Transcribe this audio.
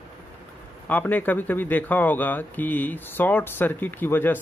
आपने कभी कभी देखा होगा कि शॉर्ट सर्किट की वजह